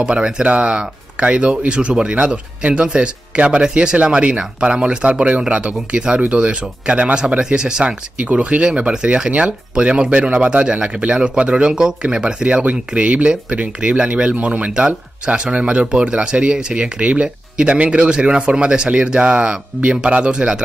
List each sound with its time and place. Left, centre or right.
0.0 s speech: centre